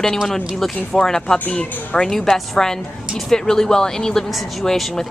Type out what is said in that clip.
Anyone would be looking for in a puppy or a new best friend. He'd fit really well in any living situation with